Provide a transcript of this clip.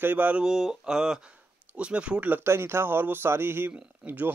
कई बार वो उसमें फ्रूट लगता ही नहीं था और वो सारी ही जो।